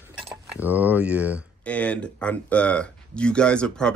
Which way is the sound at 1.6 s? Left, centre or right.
Centre.